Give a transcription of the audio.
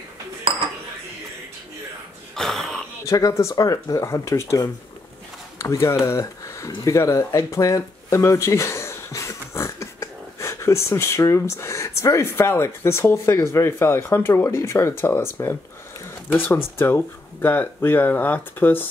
Check out this art that Hunter's doing. We got a eggplant emoji with some shrooms. It's very phallic. This whole thing is very phallic. Hunter, what are you trying to tell us, man? This one's dope. We got an octopus.